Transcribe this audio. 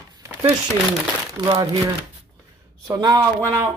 Fishing rod here. So now I went out.